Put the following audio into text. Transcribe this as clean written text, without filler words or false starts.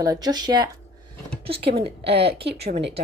Just yet. Just keep trimming it down.